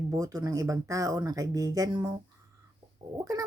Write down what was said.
Boto ng ibang tao, ng kaibigan mo. Huwag ka nang